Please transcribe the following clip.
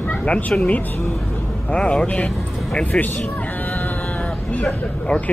Luncheon meat? Ah, okay. And fish. Okay.